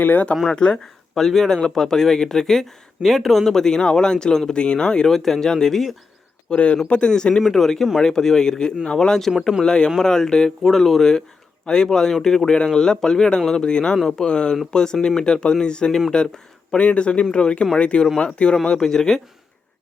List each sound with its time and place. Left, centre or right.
0.0 s speech: left
0.5 s speech: left
1.1 s speech: centre
3.5 s speech: centre
5.1 s speech: centre
6.5 s speech: left
7.1 s speech: centre
9.4 s speech: centre
9.6 s speech: left
10.6 s speech: centre
11.6 s speech: centre
13.9 s speech: centre
14.3 s speech: left